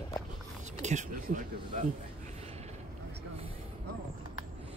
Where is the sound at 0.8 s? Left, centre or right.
Right.